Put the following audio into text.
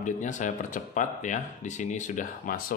Update-nya saya percepat ya. Di sini sudah masuk.